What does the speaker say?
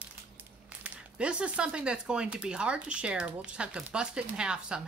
This is something that's going to be hard to share. We'll just have to bust it in half somehow.